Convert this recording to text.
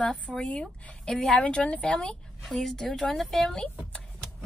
Love for you. If you haven't joined the family, please do join the family.